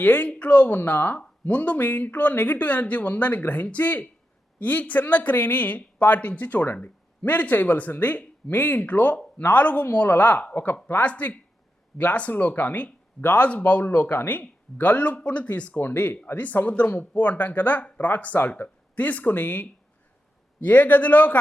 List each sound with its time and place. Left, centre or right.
0.0 s speech: left
0.7 s speech: left